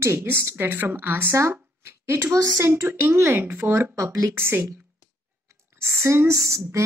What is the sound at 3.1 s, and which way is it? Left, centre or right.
Speech, right.